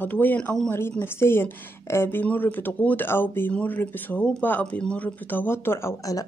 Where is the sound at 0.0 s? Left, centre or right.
Left.